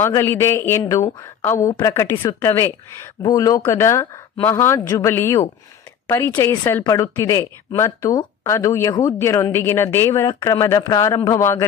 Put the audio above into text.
ಆಗಲಿದೆ ಎಂದು ಅವು ಪ್ರಕಟಿಸುತ್ತವೆ. ಭೂಲೋಕದ ಮಹಾಜುಬಲಿಯು ಪರಿಚಯಿಸಲ್ಪಡುತ್ತಿದೆ ಮತ್ತು ಅದು ಯಹೂದ್ಯರೊಂದಿಗಿನ ದೇವರ ಕ್ರಮದ ಪ್ರಾರಂಭವಾಗಲಿದೆ.